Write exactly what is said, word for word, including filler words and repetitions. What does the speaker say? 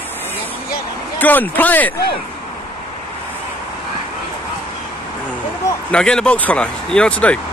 Go on, play it. Now get in the box, Connor. You know what to do.